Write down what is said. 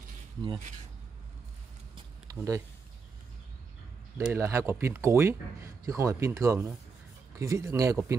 Nha. Còn đây là hai quả pin cối chứ không phải pin thường nữa. Quý vị đã nghe quả pin.